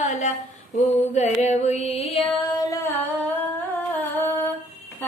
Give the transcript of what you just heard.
ఊగర ఉయ్యాల.